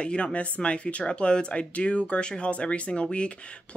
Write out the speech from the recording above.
You don't miss my future uploads. I do grocery hauls every single week.